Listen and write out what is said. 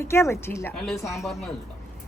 പറ്റിയില്ല. നല്ല സാമ്പാറിന്.